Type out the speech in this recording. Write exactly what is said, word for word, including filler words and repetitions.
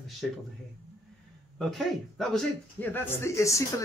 The shape of the hair. Okay, that was it. Yeah, that's the as simple.